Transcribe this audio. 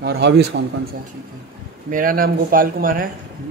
और हॉबीज़ कौन कौन से हैं? ठीक है, मेरा नाम गोपाल कुमार है।